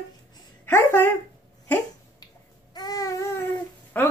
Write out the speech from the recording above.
High five. Hey.